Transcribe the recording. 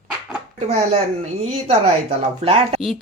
ಮೇಲೆ ಈ ಥರ ಆಯ್ತಲ್ಲ ಫ್ಲ್ಯಾಟ್. ಈ.